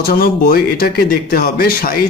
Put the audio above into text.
95 এটাকে দেখতে হবে 60।